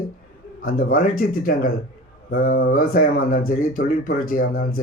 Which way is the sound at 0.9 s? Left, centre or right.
Left.